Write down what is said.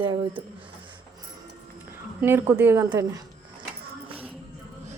ಆಗೋಯ್ತು. ನೀರು ಕುದಿಯೋಗಂತೇನೆ.